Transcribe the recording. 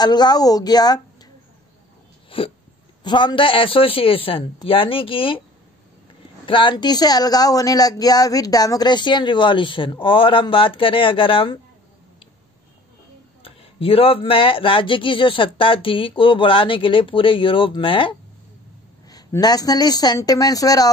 अलगाव हो गया from the association, यानी कि क्रांति से अलगाव होने लग गया with democracy and revolution. और हम बात करें अगर हम यूरोप में राज्य की जो सत्ता थी को बढ़ाने के लिए पूरे यूरोप में nationalist sentiments were.